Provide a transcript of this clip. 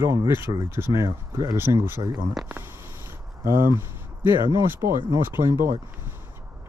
On literally just now, because it had a single seat on it. Yeah, nice bike, nice clean bike.